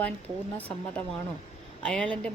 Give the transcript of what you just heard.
പൂർണ്ണ സമ്മതമാണോ? അയാളെന്റെ.